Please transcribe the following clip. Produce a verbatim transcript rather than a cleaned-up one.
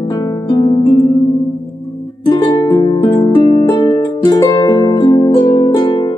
(no speech)